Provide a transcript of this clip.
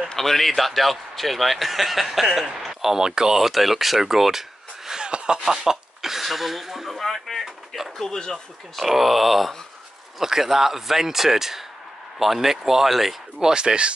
I'm going to need that, Del. Cheers, mate. Oh my God, they look so good. Let's have a look what they're like, mate. Get covers off, we can see. Oh, look at that, vented by Nick Whiley. What's this?